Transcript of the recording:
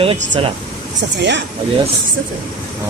个几只啦？ 10只呀。 啊，有10只。